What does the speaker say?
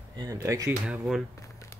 And I actually have one.